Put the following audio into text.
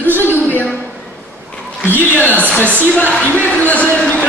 Дружелюбие. Елена, спасибо. И мы приглашаем.